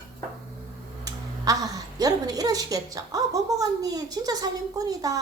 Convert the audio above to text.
아, 여러분이 이러시겠죠. 아, 봉봉 언니 진짜 살림꾼이다.